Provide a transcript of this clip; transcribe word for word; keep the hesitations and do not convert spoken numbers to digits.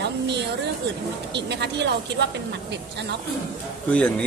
แล้วมีเรื่องอื่นอีกไหมคะที่เราคิดว่าเป็นหมัดเด็ดชนะ คืออย่างนี้